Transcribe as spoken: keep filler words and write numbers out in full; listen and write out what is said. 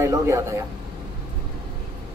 Dialogue याद आया।